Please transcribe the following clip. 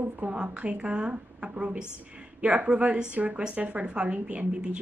Kung okay ka, your approval is requested for the following PNB.